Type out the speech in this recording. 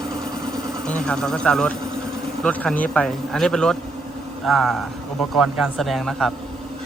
นี่นะครับเราก็จะรถคันนี้ไป อันนี้เป็นรถ อุปกรณ์การแสดงนะครับ